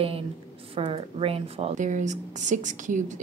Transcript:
For rainfall. There is 6 cubes.